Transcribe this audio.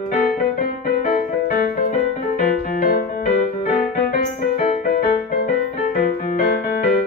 (no speech)